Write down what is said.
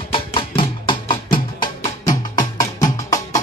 (no speech)